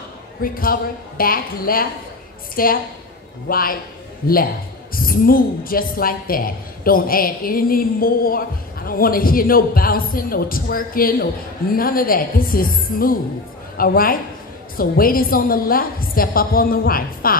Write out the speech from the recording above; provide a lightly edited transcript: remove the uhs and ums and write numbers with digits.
Recover, back, left, step, right, left. Smooth, just like that. Don't add any more. I don't want to hear no bouncing, no twerking, no none of that. This is smooth, all right? So weight is on the left, step up on the right. 5.